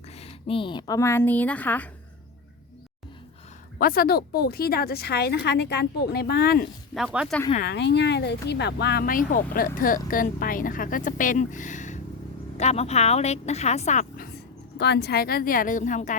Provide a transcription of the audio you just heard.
นี่ประมาณนี้นะคะ วัสดุปลูกที่เราจะใช้นะคะ ในการปลูกในบ้าน เราก็จะหาง่าย ๆเลยที่แบบว่าไม่หกเลอะเทอะเกินไปนะคะ ก็จะเป็น กาบมะพร้าวเล็กนะคะ สับ ก่อนใช้ก็อย่าลืมทำการ